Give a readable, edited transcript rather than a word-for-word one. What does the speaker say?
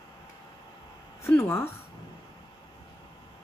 في ال noir.